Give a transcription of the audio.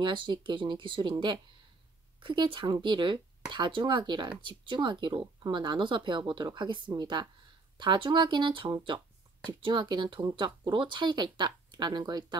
공유할 수 있게 해주는 기술인데, 크게 장비를 다중화기랑 집중화기로 한번 나눠서 배워보도록 하겠습니다. 다중화기는 정적, 집중화기는 동적으로 차이가 있다라는 거 일단.